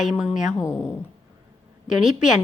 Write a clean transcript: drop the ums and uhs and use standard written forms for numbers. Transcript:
มึงเนี่ยโห เดี๋ยวนี้เปลี่ยน